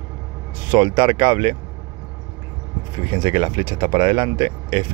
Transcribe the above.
Soltar cable. Fíjense que la flecha está para adelante. F.